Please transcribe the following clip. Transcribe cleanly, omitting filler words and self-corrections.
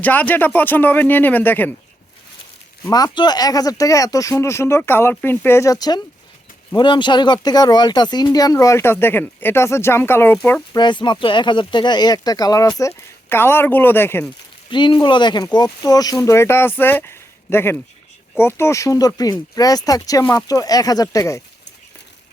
যা যেটা পছন্দ হবে নিয়ে নেবেন। দেখেন, মাত্র 1000 টাকা এত সুন্দর সুন্দর কালার প্রিন্ট পেয়ে যাচ্ছেন মরিয়ম শাড়িঘর থেকে। Royal touch, Indian royal touch. দেখেন, এটা আছে জাম কালার উপর, প্রাইস মাত্র 1000 টাকা। এই একটা কালার আছে, কালারগুলো দেখেন, প্রিন্টগুলো দেখেন কত সুন্দর। এটা আছে, দেখেন কত সুন্দর প্রিন্ট, প্রাইস থাকছে মাত্র 1000 টাকায়।